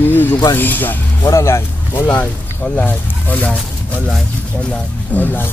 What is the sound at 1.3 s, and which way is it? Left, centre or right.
Speech, left.